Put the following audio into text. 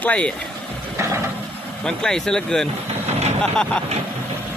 ใกล้ มันใกล้ซะเหลือเกิน